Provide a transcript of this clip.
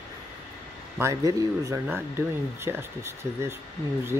My videos are not doing justice to this museum.